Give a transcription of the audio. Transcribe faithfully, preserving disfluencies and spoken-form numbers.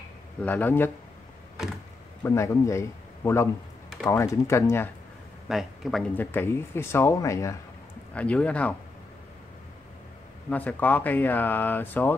là lớn nhất. Bên này cũng vậy, volume. Còn cái này chỉnh kênh nha. Đây, các bạn nhìn cho kỹ cái số này ở dưới đó thấy không? Nó sẽ có cái uh, số.